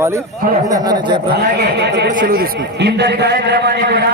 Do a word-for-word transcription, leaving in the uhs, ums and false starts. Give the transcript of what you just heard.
ఈ విధంగానే జయప్రదం కూడా సెలవు తీసుకుంటాం. ఇంతటి కార్యక్రమాన్ని కూడా.